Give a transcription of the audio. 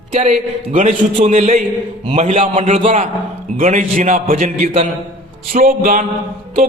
ત્યારે ગણેશ ઉત્સવને લઈ મહિલા મંડળ દ્વારા ગણેશજીના ભજન કીર્તન, શ્લોક ગાન તો.